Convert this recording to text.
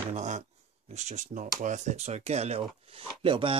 like that. It's just not worth it. So get a little bag.